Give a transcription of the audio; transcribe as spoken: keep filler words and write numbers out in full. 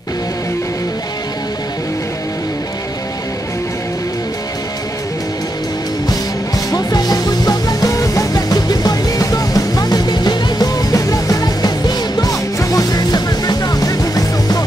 Você é muito completo, repete o que foi lido, mas nem tem direito que breve será esquecido. Sua consciência é perfeita, tem convicção.